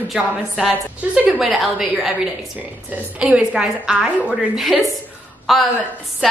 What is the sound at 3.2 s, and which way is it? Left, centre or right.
Speech, right.